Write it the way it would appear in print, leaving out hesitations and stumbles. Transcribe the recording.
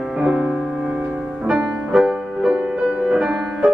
(no speech)